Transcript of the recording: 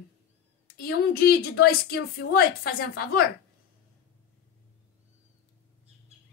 E um de 2 kg fio 8, fazendo favor.